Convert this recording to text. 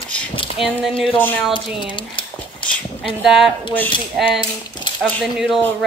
In the noodle Nalgene. And that was the end of the noodle.